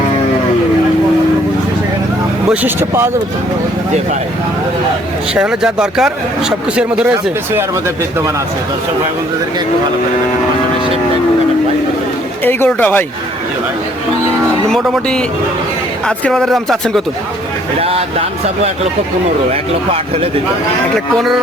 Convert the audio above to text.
বৈশিষ্ট্য পাওয়া যাবে তো? জি ভাই। সেখানে যা দরকার সবকিছু এর মধ্যে রয়েছে। কিছু এর মধ্যে বিদ্যমান আছে। দর্শক ভাই বন্ধুদেরকে একটু ভালো করে দেখেন, শেপটা একটু দেখেন ভাই। এই গরুটা ভাই, জি ভাই। আপনি মোটামুটি আজকের বাজারে দাম চাচ্ছেন কত? এটা দাম চাবো 1,15,000, 1,08,000 হলে দিতে হবে। 1,15,000।